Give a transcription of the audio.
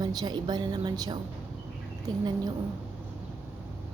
Siya, iba na naman siya, oh. Tingnan nyo, oh.